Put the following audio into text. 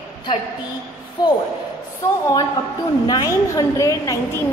34, so on up to 999.